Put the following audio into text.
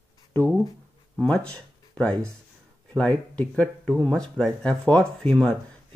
Too much price, flight ticket too much price. F for femur.